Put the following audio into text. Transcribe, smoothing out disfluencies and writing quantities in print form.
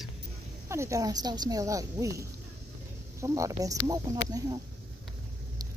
Why the darn stuff smell like weed? Somebody been smoking up in here.